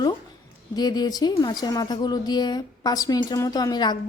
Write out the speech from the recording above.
দিয়ে দিয়েছি। মাছের মাথাগুলো দিয়ে 5 মিনিটের মতো আমি রাখবো।